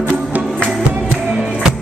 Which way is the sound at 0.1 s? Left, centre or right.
Right.